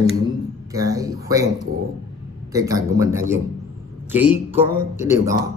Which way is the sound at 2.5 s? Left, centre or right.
Centre.